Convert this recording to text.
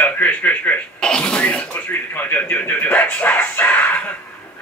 Chris, Chris, Chris. What's the reason? What's the reason? Come on, do it, do it, do it, do it. Patricia!